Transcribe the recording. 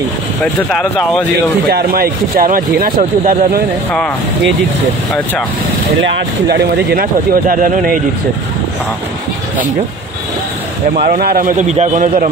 પછી તો તારો તો આવો જ. 1થી 4માં, 1થી 4માં જેના સૌથી વધારે રન હોય ને એ જીતશે. એટલે 8 ખેલાડીઓમાંથી જેના સૌથી વધારે રન હોય ને એ જીતશે. સમજો? એટલે મારો ના રમે તો બીજા કોનો તો રમે.